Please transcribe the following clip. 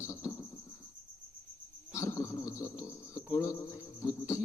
जातो, फार गहन होत जातो, कळत नाही. बुद्धी.